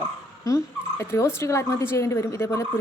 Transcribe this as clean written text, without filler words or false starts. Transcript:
എത്രയോ സ്ത്രീകൾ ആത്മഹത്യ ചെയ്യേണ്ടി വരും ഇതേപോലെ.